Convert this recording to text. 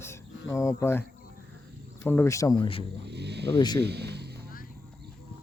প্রায় 15-20টা মহিষ হইব, আরো বেশি হইব।